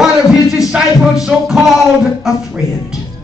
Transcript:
One of his disciples, so-called a friend.